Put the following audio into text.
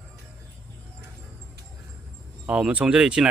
好，我们从这里进来。